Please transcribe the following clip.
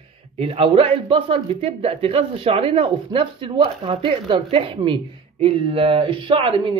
الأوراق البصل بتبدا تغذي شعرنا، وفي نفس الوقت هتقدر تحمي الشعر من.